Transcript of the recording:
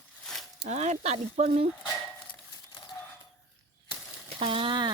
ตัดอีกพวงนึง ค่ะ